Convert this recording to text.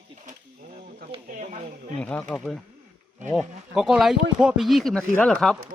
นี่ครับก็ไป โอ้โกโก้ไลท์คั่วไป20 นาทีแล้วเหรอครับ